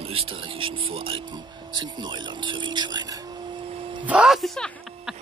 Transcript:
Österreichischen Voralpen sind Neuland für Wildschweine. Was?